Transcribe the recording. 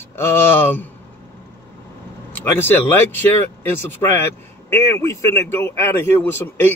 Like I said, like, share, and subscribe. And we finna go out of here with some 8.